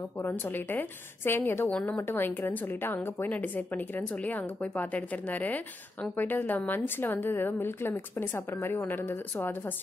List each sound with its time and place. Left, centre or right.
0.2 s a woman's voice: left